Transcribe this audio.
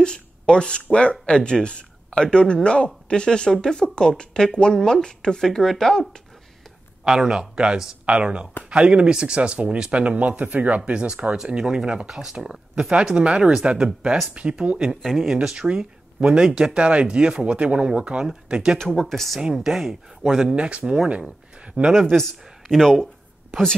Or square edges? I don't know. This is so difficult. Take 1 month to figure it out. I don't know, guys. I don't know. How are you going to be successful when you spend a month to figure out business cards and you don't even have a customer? The fact of the matter is that the best people in any industry, when they get that idea for what they want to work on, they get to work the same day or the next morning. None of this, pussy.